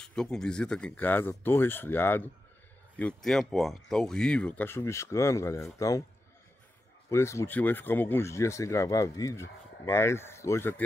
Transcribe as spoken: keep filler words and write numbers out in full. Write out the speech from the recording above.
Tô com visita aqui em casa, tô resfriado. E o tempo, ó, tá horrível, tá chuviscando, galera. Então, por esse motivo aí ficamos alguns dias sem gravar vídeo. Mas hoje é